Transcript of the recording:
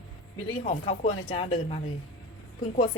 บิลลี่หอมข้าวคั่วนะจ๊ะเดินมาเลย เพิ่งคั่วเสร็จ